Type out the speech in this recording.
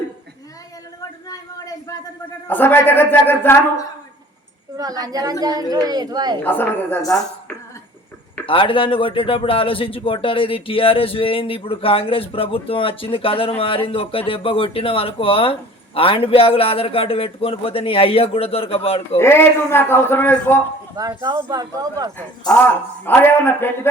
అసలు బయట జాను. ఇప్పుడు లంజ లంజ అంటే ఎటువాయ్? అసలు జాను. ఆడదాన్ని కొట్టేటప్పుడు ఆలోచించి కొట్టాలి. ఇది టీఆర్ఎస్ వేయింది, ఇప్పుడు కాంగ్రెస్ ప్రభుత్వం వచ్చింది, కథను మారింది. ఒక్క దెబ్బ కొట్టినాం అనుకో, హ్యాండ్ బ్యాగులు ఆధార్ కార్డు పెట్టుకొని పోతే నీ అయ్యకు కూడా దొరకబాడుకో. ఏ, నువ్వు నాకు అవసరం లేదు పో. బడకావు బడకావు బడకావు. అదేమన్నా పెళ్లి.